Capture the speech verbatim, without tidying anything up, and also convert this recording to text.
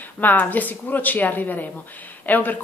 Ma vi assicuro ci arriveremo. È un percorso.